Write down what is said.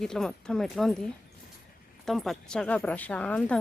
ఇట్లా మొత్తం ఎట్లా ఉంది, మొత్తం పచ్చగా ప్రశాంతంగా.